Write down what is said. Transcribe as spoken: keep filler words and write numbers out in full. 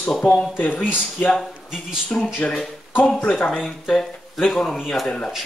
Ponte rischia di distruggere completamente l'economia della città.